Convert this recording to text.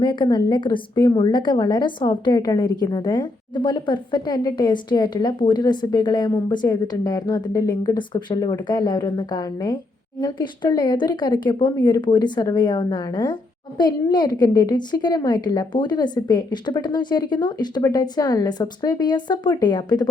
ഒക്കെ നല്ല ക്രിസ്പിയും ഉള്ളൊക്കെ വളരെ സോഫ്റ്റ് ആയിട്ടാണ് ഇരിക്കുന്നത്. ഇതുപോലെ perfect and tasty ആയിട്ടുള്ള പൂരി റെസിപ്പികളെ ഞാൻ മുമ്പ് ചെയ്തിട്ടുണ്ടായിരുന്നു. അതിന്റെ ലിങ്ക് ഡിസ്ക്രിപ്ഷനിൽ കൊടുക്കാം, എല്ലാവരും ഒന്ന് കാണണേ. നിങ്ങൾക്ക് ഇഷ്ടമുള്ള ഏതൊരു കറിക്കൊപ്പം ഈ ഒരു പൂരി സെർവ് ചെയ്യാവുന്നതാണ്. അപ്പോൾ എല്ലാവർക്കും എന്റെ രുചികരമായിട്ടുള്ള പൂരി റെസിപ്പി ഇഷ്ടപ്പെട്ടെന്ന് വിചാരിക്കുന്നു. ഇഷ്ടപ്പെട്ട ചാനൽ സബ്സ്ക്രൈബ് ചെയ്യുക, സപ്പോർട്ട് ചെയ്യുക. അപ്പോൾ.